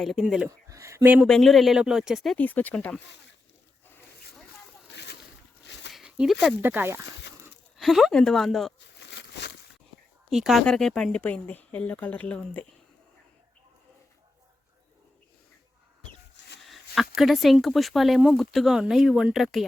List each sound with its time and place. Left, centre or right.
0.0 s speech: centre
0.7 s speech: right
1.3 s speech: centre
2.4 s speech: left
5.9 s a sound: centre
6.6 s speech: right
7.8 s speech: centre
10.2 s speech: centre
10.6 s speech: centre
16.6 s speech: centre